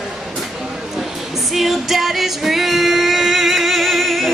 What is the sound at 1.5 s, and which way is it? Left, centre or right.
Music, centre.